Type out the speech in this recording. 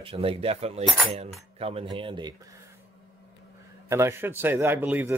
And they definitely can come in handy. And I should say that I believe